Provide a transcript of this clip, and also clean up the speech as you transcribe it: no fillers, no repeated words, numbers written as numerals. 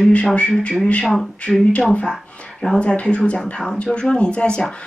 值遇上师，值遇正法，然后再退出讲堂。就是说你在想。